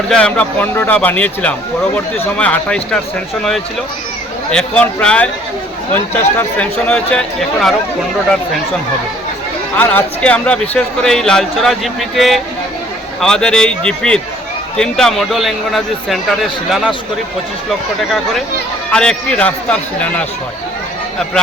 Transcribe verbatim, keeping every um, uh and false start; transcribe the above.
পর্যায়ে আমরা পনেরোটা বানিয়েছিলাম, পরবর্তী সময় আঠাইশটার স্যাংশন হয়েছিল, এখন প্রায় পঞ্চাশটার স্যাংশন হয়েছে, এখন আরও পনেরোটার স্যাংশন হবে। আর আজকে আমরা বিশেষ করে এই লালছড়া জিপিতে আমাদের এই জিপির তিনটা মডেল অঙ্গনওয়াড়ি সেন্টারে শিলান্যাস করি পঁচিশ লক্ষ টাকা করে, আর একটি রাস্তার শিলান্যাস হয়। প্রায়।